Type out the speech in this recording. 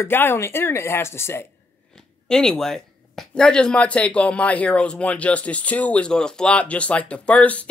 Guy on the internet has to say. Anyway, that's just my take on My Heroes 1 Justice 2 is going to flop just like the first.